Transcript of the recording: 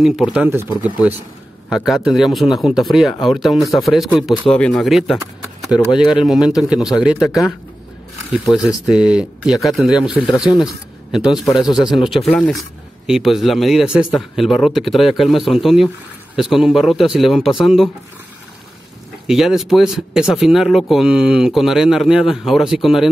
Importantes porque pues acá tendríamos una junta fría. Ahorita aún está fresco y pues todavía no agrieta, pero va a llegar el momento en que nos agrieta acá y pues y acá tendríamos filtraciones. Entonces para eso se hacen los chaflanes. Y pues la medida es esta, el barrote que trae acá el maestro Antonio es con un barrote, así le van pasando. Y ya después es afinarlo con arena arneada. Ahora sí con arena.